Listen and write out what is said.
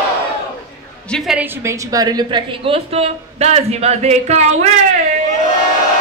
Diferentemente, barulho pra quem gostou das rimas de Cauê.